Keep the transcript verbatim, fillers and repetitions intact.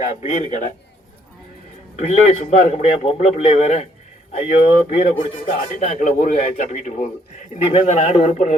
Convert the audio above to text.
Beer கடை. பிள்ளைய சும்மா இருக்க முடியாது, பொம்பளை பிள்ளைய வேற. ஐயோ, பீரை குடிச்சு விட்டு அடிநாக்கில் ஊறுகாய் சப்பிக்கிட்டு போகுது. இனிமே இந்த நாடு உருப்படுற.